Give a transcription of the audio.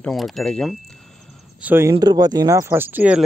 உங்களுக்கு கிடைக்கும். ஸோ இன்று பார்த்தீங்கன்னா ஃபஸ்ட் இயரில்.